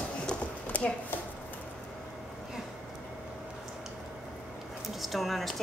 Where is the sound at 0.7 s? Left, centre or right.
Left.